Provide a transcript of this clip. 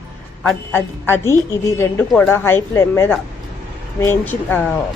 అది ఇది రెండు కూడా హై ఫ్లేమ్ మీద వేయించి.